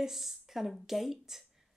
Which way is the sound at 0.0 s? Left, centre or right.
Centre.